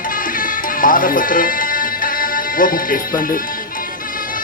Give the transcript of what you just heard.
मानपत्र व बुके. देशपांडे.